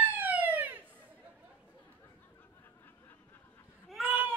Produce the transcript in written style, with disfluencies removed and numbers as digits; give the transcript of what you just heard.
No.